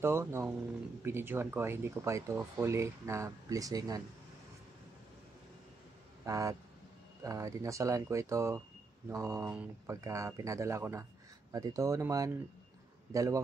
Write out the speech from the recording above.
Ito, nung binidyohan ko ay hindi ko pa ito fully na blessingan. At dinasalan ko ito nung pagka pinadala ko na. At ito naman, dalawang